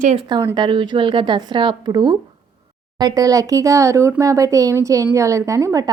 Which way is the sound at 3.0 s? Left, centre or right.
Right.